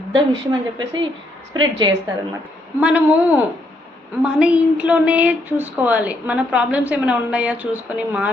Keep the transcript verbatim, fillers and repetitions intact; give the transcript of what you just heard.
విషయం అని చెప్పేసి స్ప్రెడ్ చేస్తారనమాట. మనము మన ఇంట్లోనే చూసుకోవాలి, మన ప్రాబ్లమ్స్ ఏమైనా ఉన్నాయా చూసుకొని.